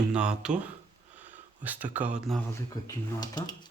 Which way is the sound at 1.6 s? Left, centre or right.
Centre.